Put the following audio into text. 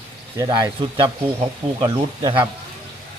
เสียดายสุดจับคู่ของปูกระลุดนะครับ